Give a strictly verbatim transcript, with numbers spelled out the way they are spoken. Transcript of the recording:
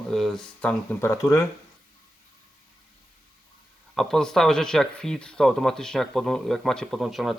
Stan temperatury. A pozostałe rzeczy jak filtr, to automatycznie jak, podłą- jak macie podłączone.